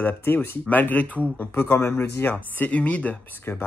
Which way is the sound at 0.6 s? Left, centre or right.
Left.